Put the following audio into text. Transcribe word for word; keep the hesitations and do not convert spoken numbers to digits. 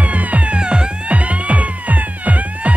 (no speech)